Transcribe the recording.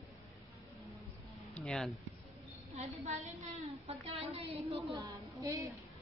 Ayan. Ah, di bale na. Pagka ano eh, eh,